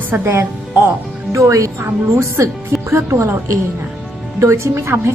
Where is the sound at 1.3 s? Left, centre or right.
Right.